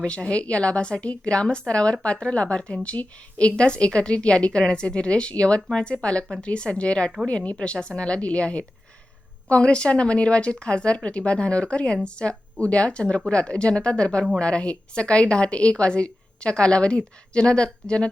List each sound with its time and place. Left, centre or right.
0.0 s a woman's voice: centre